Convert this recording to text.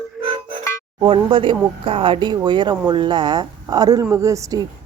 9.75 அடி உயரமுள்ள அருள்மிகு ஸ்ரீ.